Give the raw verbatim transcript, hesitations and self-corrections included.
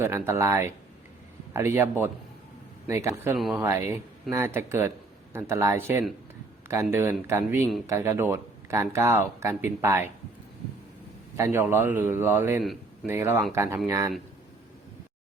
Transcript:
กิดอันตราย อิริยาบถ ในการเคลื่อนไหวน่าจะเกิดอันตราย เช่น การเดิน การวิ่ง การกระโดด การก้าว การปีนป่าย การหยอกล้อหรือล้อเล่นในระหว่างการทำงาน